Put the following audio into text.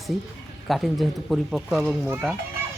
Cutting যেহেতু পরিপক্ক এবং মোটা।